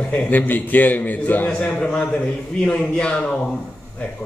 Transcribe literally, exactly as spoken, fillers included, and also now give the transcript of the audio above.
Nel bicchiere mettiamo. Bisogna sempre mantenere il vino indiano, ecco.